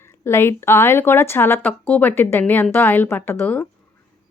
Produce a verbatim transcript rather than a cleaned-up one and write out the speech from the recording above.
Light oil కూడా చాలా తక్కువ పట్టిద్దండి, ఎంతో ఆయిల్ పట్టదు.